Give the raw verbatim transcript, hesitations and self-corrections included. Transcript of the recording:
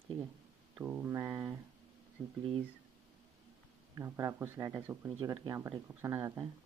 ठीक है, तो मैं सिंपली यहाँ पर आपको स्लाइड ऐसे ऊपर नीचे करके यहाँ पर एक ऑप्शन आ जाता है।